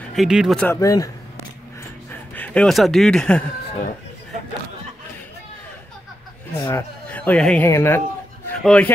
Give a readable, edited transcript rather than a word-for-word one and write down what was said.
Hey dude, what's up, man? Hey, what's up, dude? Oh yeah, hang on that. Oh, I can't.